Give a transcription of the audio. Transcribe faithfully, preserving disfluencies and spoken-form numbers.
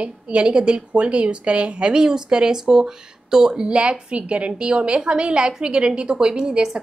यानी कि दिल खोल के यूज़ करें, हैवी यूज़ करें इसको, तो lag free guarantee. और मेरे ख्याल में lag free guarantee तो कोई भी नहीं दे सकता।